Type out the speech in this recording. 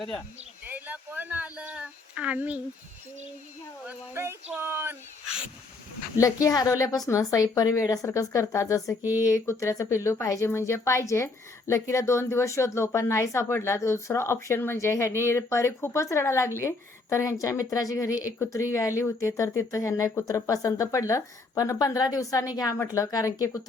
द्यायला कोण आलं? आम्ही. वरतंय कोण? लकी हरवल्यापासून सई परी वेड्यासारखंच करतात, जसं की कुत्र्याचं पिल्लू पाहिजे म्हणजे पाहिजे. लकीला 2 दिवस शोधलो पण नाही सापडला. दुसरा ऑप्शन म्हणजे ह्यांनी परी खूपच रडा लागली, तर ह्यांच्या मित्राच्या घरी एक कुत्री व्याली होती, तर तिथं ह्यांना एक कुत्रं पसंत पडलं, पण 15 दिवसांनी घ्या म्हटलं, कारण की कुत्रं.